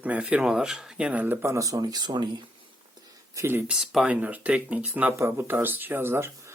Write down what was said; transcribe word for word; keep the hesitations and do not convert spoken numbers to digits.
Firmalar genelde Panasonic, Sony, Philips, Pioneer, Technics, Napa bu tarz cihazlar.